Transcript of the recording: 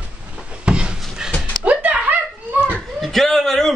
What the heck, Martin? Get out of my room!